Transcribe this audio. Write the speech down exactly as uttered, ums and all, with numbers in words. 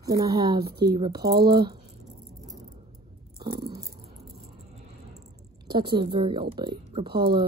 Then I have the Rapala. Um, it's actually a very old bait. Rapala.